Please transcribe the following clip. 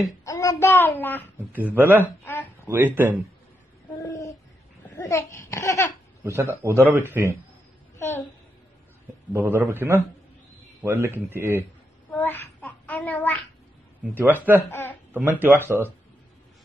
أنا دالة. انت زبالة؟ وإيه تاني؟ وضربك فين؟ بابا ضربك هنا؟ وقال لك انت إيه؟ واحدة، أنا واحدة. انت وحشة؟ طب ما انت وحشة أصلا.